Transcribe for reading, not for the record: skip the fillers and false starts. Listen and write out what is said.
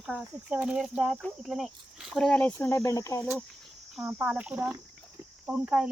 ఒక 6-7 years back ఇట్లనే కూరగాయలు వేస్తుండే, బెండకాయలు, పాలకూర, వంకాయలు.